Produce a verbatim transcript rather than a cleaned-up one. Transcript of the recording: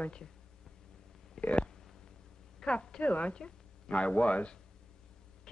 Aren't you? Yeah. Cop, too, aren't you? I was.